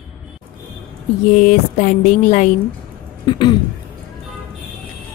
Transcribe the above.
ये standing line.